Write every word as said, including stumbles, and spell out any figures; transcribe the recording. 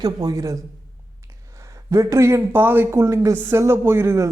போகிறது. வெற்றியின் பாதைக்குள் நீங்கள் செல்ல போகிறீர்கள்.